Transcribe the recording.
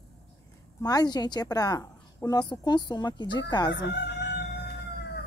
Mas, gente, é para o nosso consumo aqui de casa.